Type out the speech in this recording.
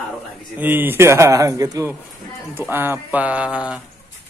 Taruh lagi situ. Iya, gitu. Untuk apa?